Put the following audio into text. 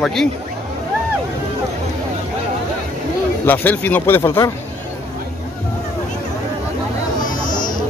Aquí. La selfie no puede faltar.